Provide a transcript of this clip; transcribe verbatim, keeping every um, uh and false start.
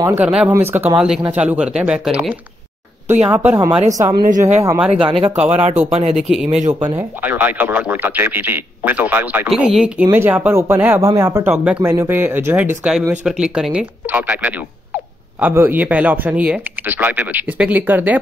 On करना है। अब हम इसका कमाल देखना चालू करते हैं, बैक करेंगे तो यहाँ पर हमारे सामने जो है हमारे गाने का cover art open है। देखिए इमेज ओपन है, ठीक है, ये एक इमेज यहाँ पर ओपन है। अब हम यहाँ पर टॉकबैक मेन्यू पे जो है डिस्क्राइब इमेज पर क्लिक करेंगे। अब ये पहला ऑप्शन ही है, इस पर क्लिक करते हैं।